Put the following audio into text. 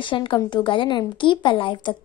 Come together and keep alive the